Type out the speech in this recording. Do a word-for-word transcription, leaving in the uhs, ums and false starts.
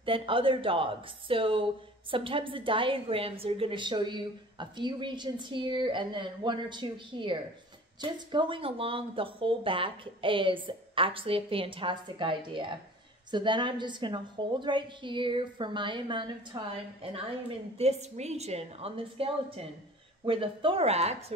than other dogs. So sometimes the diagrams are gonna show you a few regions here and then one or two here. Just going along the whole back is actually a fantastic idea. So then I'm just gonna hold right here for my amount of time, and I am in this region on the skeleton where the thorax,